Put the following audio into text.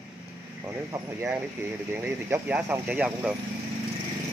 Còn nếu không thời gian điều kiện đi thì chốt giá xong trở giao cũng được.